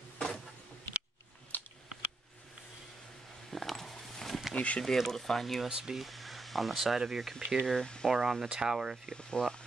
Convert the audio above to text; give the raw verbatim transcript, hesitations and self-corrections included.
Now, you should be able to find U S B on the side of your computer or on the tower if you have a lot.